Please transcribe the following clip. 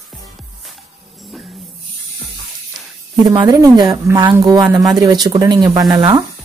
இது மாதிரி நீங்கள் மேங்கோ அந்த மாதிரி வச்சு கூட நீங்கள் பண்ணலாம்.